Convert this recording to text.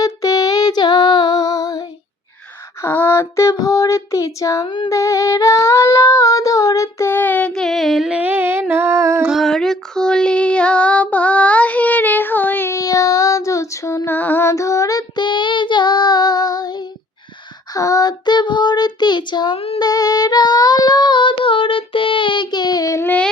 ধরতে যায়, হাত ভর্তি চাঁদের আলো ধরতে গেলে না। ঘর খুলিয়া বাহির হইয়া জোছনা ধরতে যায়, হাত ভর্তি চাঁদের আলো ধরতে গেলে।